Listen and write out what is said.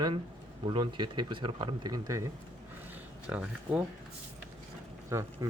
물론 뒤에 테이프 새로 바르면 되긴 돼. 자, 했고, 자, 그럼.